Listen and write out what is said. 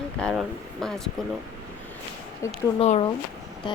কারণ মাছগুলো একটু নরম। তাই।